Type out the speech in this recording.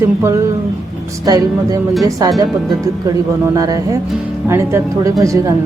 Simple स्टाईलमध्ये, म्हणजे साध्या पद्धतीत कढी बनवणार आहे आणि त्यात थोडे भजी घालणार.